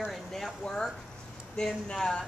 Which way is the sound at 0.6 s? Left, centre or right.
Centre.